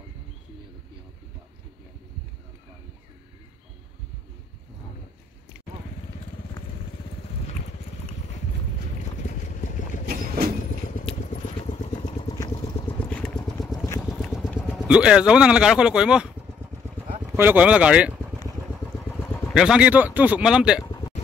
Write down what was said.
Zo nang la gari khoi la koi maw? Khoi la koi maw la gari? Remsangkim chu chung suk malam te.